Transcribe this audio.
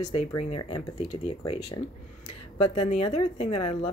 They bring their empathy to the equation. But then the other thing that I love